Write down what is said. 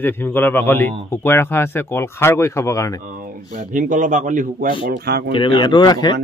যে ভীমকলৰ বাকলি শুকুৱাই ৰখা আছে কল খাৰ কৰি খাবৰ কাৰণে। ভীমকলৰ বাকলি শুকুৱাই কল খাৰ কৰি কেতিয়াবা ইয়াতো ৰাখে।